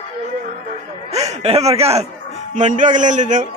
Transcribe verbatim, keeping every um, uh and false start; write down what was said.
ए प्रकाश मंडुआ के ले ले जाओ।